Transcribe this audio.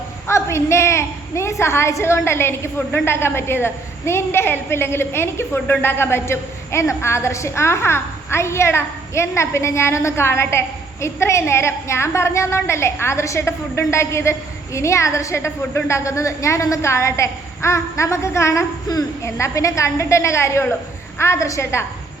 ഓ പിന്നെ നീ സഹായിച്ചതുകൊണ്ടല്ലേ എനിക്ക് ഫുഡ് ഉണ്ടാക്കാൻ പറ്റിയത്. നിന്റെ ഹെൽപ്പില്ലെങ്കിലും എനിക്ക് ഫുഡ് ഉണ്ടാക്കാൻ പറ്റും എന്നും ആദർശ്. ആഹാ അയ്യടാ, എന്നാ പിന്നെ ഞാനൊന്ന് കാണട്ടെ. ഇത്രയും നേരം ഞാൻ പറഞ്ഞു തന്നോണ്ടല്ലേ ആദർശേട്ട ഫുഡ് ഉണ്ടാക്കിയത്. ഇനി ആദർശേട്ട ഫുഡ് ഉണ്ടാക്കുന്നത് ഞാനൊന്ന് കാണട്ടെ. ആ നമുക്ക് കാണാം. എന്നാ പിന്നെ കണ്ടിട്ട് തന്നെ കാര്യമുള്ളൂ. ആദർശേട്ടാ.